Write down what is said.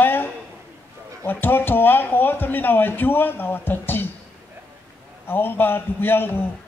Watoto wako wote mimi nawajua na watatii. Naomba ndugu yangu.